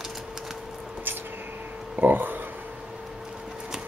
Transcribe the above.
Och.